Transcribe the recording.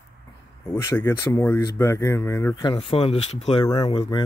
I wish I get some more of these back in, man. They're kind of fun just to play around with, man.